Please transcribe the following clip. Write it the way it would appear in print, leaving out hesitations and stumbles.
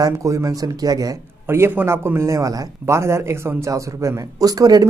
RAM को भी mention किया गया है और ये फोन आपको मिलने वाला है 12,149 रुपए में। उसके बाद Redmi